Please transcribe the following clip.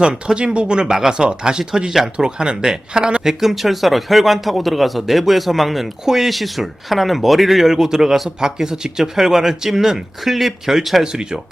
우선 터진 부분을 막아서 다시 터지지 않도록 하는데, 하나는 백금철사로 혈관 타고 들어가서 내부에서 막는 코일 시술, 하나는 머리를 열고 들어가서 밖에서 직접 혈관을 찝는 클립 결찰술이죠.